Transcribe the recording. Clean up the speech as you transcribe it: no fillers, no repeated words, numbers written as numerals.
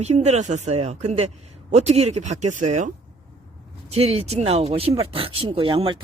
힘들었었어요. 근데 어떻게 이렇게 바뀌었어요? 제일 일찍 나오고 신발 탁 신고 양말.